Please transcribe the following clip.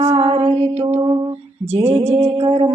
तू. जे जे कर्म.